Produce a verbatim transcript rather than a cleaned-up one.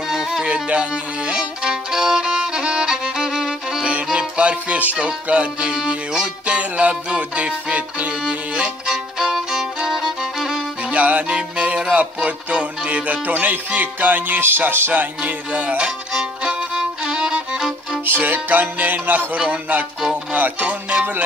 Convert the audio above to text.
Φεντάνι. Δεν υπάρχει στο καντήλι ούτε λαδούντι φιτίλι. Μιαν ημέρα που τον είδα, τον έχει κάνει σαν σανίδα. Σε κανένα χρόνο ακόμα τον.